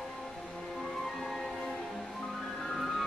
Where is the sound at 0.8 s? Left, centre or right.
Centre.